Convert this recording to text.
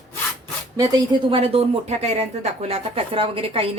मी आता इथे तुम्हाला दोन मोठ्या कैऱ्यांचं दाखवलं. आता कचरा वगैरे काही.